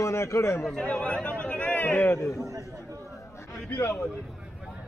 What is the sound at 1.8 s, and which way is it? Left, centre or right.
Speech, left.